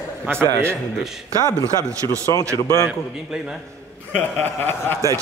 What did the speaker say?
O que você acha? Cabe, não cabe? Tira o som, tira o banco. É plug and play, né? É,